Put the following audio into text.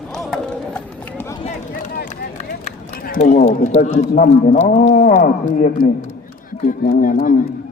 บ่เว้าไปจะคิดนำแท้เนาะ ชีวิตนี่ คิดหยังล่ะนำ